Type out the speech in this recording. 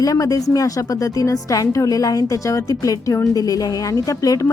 मध्येच मी अशा पद्धतीनं स्टँड ठेवलेला आहे आणि त्याच्यावरती प्लेट ठेवून दिलेली आहे आणि त्या प्लेट.